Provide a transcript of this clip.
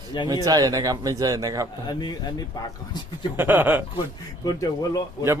อย่างนี้ ไม่ใช่นะครับ ไม่ใช่นะครับ อันนี้ปากเขาจะคนจะหัวเราะ อย่า